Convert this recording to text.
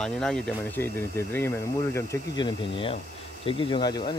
많이 나기 때문에 저희들이 되도록이면 물을 좀 적게 주는 편이에요. 적게 줘 가지고 어느